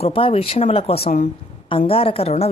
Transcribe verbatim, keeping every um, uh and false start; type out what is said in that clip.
కృపావీక్షణముల కోసం అంగారక రుణ.